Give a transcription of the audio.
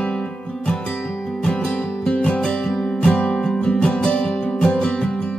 (no speech)